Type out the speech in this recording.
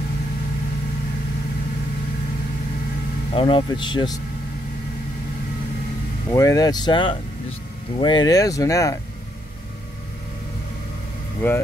I don't know if it's just the way that sound, just the way it is or not. But